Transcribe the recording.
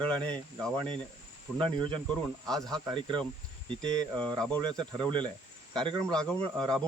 मंडळाने गावाने पुन्हा नियोजन करून आज हा कार्यक्रम इथे राबवल्याचं ठरवलेलं आहे. कार्यक्रम.